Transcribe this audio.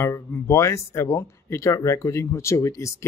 Voice এবং এটা recording হচ্ছে উইথ।